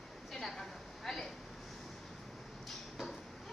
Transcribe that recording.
છેડા કાઢો. હાલે.